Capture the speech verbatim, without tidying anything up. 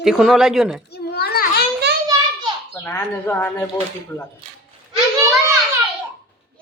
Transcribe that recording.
તીખું ન લાગ્યું ને? પણ આને જો, આને બહુ તીખું લાગે.